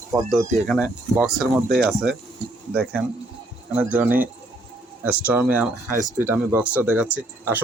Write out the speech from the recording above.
পদ্ধতি এখানে বক্সের মধ্যেই আছে। দেখেন, এখানে Johnny stormy high speed, আমি বক্সটা দেখাচ্ছি। আসলে।